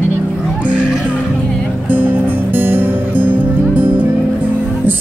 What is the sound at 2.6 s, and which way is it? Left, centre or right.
Music, right.